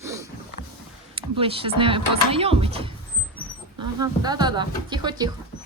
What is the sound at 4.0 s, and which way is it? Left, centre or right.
Speech, centre.